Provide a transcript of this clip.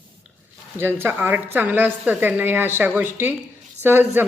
ज्यांचं आर्ट चांगलं असतं त्यांना ह्या अशा गोष्टी सहज.